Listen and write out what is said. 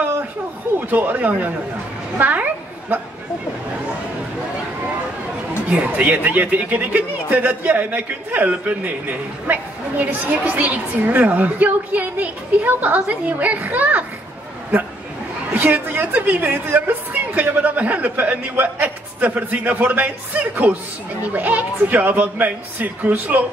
Ja, goed hoor, ja. Maar? Maar... Jette, Jette, Jette, ik niet dat jij mij kunt helpen. Nee, nee. Maar meneer de circusdirecteur, Ja. Jookje en ik, die helpen altijd heel erg graag. Nou, Jette, Jette, wie weet, ja, misschien kan je me dan helpen een nieuwe act te verzinnen voor mijn circus. Een nieuwe act? Ja, want mijn circus loopt.